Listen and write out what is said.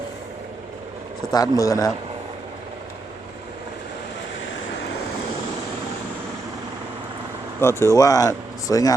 สตาร์ทมือนะครับ ก็ถือว่าสวยงาม